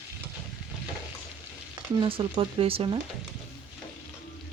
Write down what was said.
ಇನ್ನೂ ಸ್ವಲ್ಪ ಹೊತ್ತು ಬೇಯಿಸೋಣ.